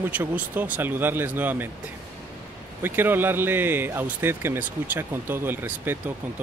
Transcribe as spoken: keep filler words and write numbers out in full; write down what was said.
Mucho gusto saludarles nuevamente. Hoy quiero hablarle a usted que me escucha con todo el respeto, con todo